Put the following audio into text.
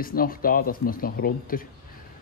Ist noch da, das muss noch runter.